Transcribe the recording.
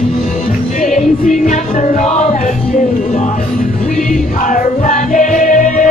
Chasing after all that you are. We are running.